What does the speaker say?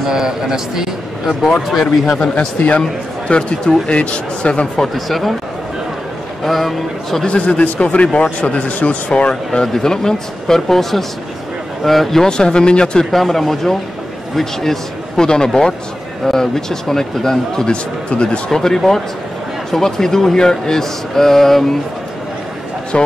An ST board where we have an STM32H747. So this is a discovery board, so this is used for development purposes. You also have a miniature camera module, which is put on a board, which is connected then to the discovery board. So what we do here is, so